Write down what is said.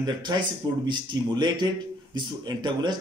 The tricep would be stimulated. This would antagonize.